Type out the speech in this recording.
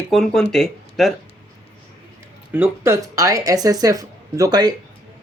कोणकोणते? तर नुकतंच ISSF जो काही